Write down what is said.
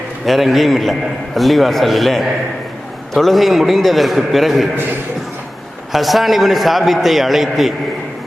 வேற எங்கேயும் இல்லை, பள்ளிவாசலில் தொழுகை முடிந்ததற்கு பிறகு ஹஸ்ஸான் இப்னு சாபித்தை அழைத்து,